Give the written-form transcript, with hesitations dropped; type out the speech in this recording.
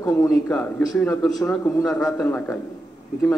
Comunicar. Yo soy una persona como una rata en la calle.